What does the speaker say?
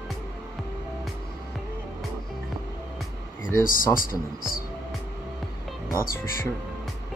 It is sustenance, that's for sure.